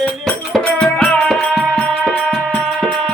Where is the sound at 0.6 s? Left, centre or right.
Centre.